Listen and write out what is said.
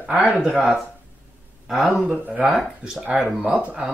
Aardedraad aanraak, dus de aardemat.